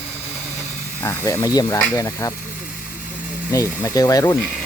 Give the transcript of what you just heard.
แวะมาเยี่ยมร้านด้วยนะครับ นี่มาเจอวัยรุ่น